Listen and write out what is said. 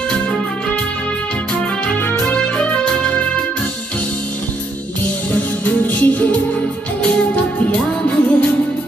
Лето жгучее, лето пьяное.